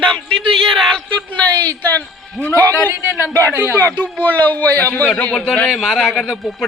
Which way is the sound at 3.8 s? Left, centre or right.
Left.